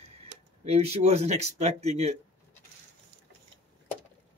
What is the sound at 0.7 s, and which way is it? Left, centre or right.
Speech, right.